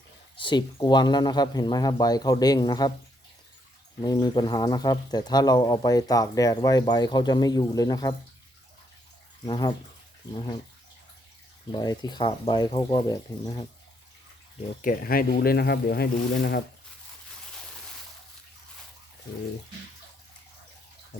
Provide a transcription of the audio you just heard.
10 กว่าวันแล้วนะครับ เห็นไหมครับใบเขาเด้งนะครับ ไม่มีปัญหานะครับ แต่ถ้าเราเอาไปตากแดดไว้ใบเขาจะไม่อยู่เลยนะครับ นะครับ ใบที่ขาดใบเขาก็แบบเห็นไหมครับ เดี๋ยวแกะให้ดูเลยนะครับ เดี๋ยวให้ดูเลยนะครับ โอเค